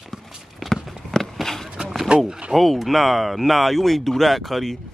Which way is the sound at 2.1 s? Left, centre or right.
Right.